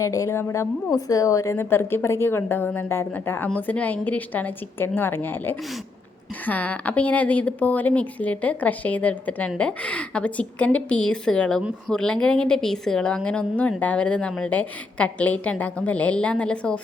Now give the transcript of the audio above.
ഇടയിൽ നമ്മുടെ അമ്മൂസ് ഓരോന്ന് പെറുക്കി പെറുക്കി കൊണ്ടുപോകുന്നുണ്ടായിരുന്നു കേട്ടോ. അമ്മൂസിന് ഭയങ്കര ഇഷ്ടമാണ് ചിക്കൻ എന്ന് പറഞ്ഞാൽ. അപ്പോൾ ഇങ്ങനെ അത് ഇതുപോലെ മിക്സിയിലിട്ട് ക്രഷ് ചെയ്തെടുത്തിട്ടുണ്ട്. അപ്പോൾ ചിക്കന്റെ പീസുകളും ഉരുളൻകിഴങ്ങിന്റെ പീസുകളും അങ്ങനെ ഒന്നും ഉണ്ടാവരുത് നമ്മളുടെ കട്ട്ലേറ്റ് ഉണ്ടാക്കുമ്പോൾ അല്ലേ. എല്ലാം നല്ല സോഫ്റ്റ്.